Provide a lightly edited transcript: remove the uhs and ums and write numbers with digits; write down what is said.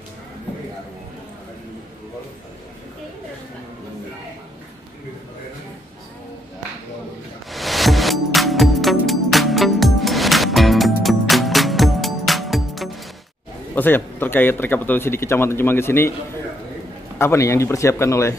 Mas Ian, terkait rekapitulasi di Kecamatan Cimanggis ini, apa nih yang dipersiapkan oleh